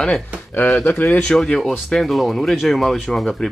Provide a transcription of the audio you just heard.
Dakle, riječ je ovdje o standalone uređaju, malo ću vam ga.